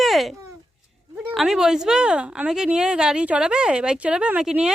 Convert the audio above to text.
আমি বসবো? আমাকে নিয়ে গাড়ি চড়াবে, বাইক চড়াবে আমাকে নিয়ে?